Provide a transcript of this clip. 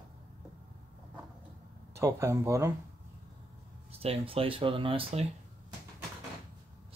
Top and bottom stay in place rather nicely.